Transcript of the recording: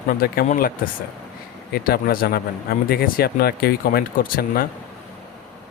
আপনাদের কেমন লাগতেছে এটা আপনারা জানাবেন। আমি দেখেছি আপনারা কেউই কমেন্ট করছেন না।